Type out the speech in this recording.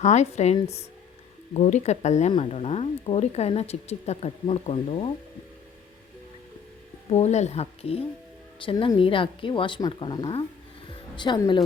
Hi friends, ಗೋರಿಕಾಯಿ ಪಲ್ಯ ಮಾಡೋಣ. ಗೋರಿಕಾಯಿನ ಚಿಕ್ಕ ಚಿಕ್ಕದಾಗಿ ಕಟ್ ಮಾಡಿಕೊಂಡು ಬೌಲಲ್ಲಿ ಹಾಕಿ ಚೆನ್ನಾಗಿ ನೀರು ಹಾಕಿ ವಾಶ್ ಮಾಡ್ಕೊಳ್ಳೋಣ. ವಾಶ್ ಆದಮೇಲೆ.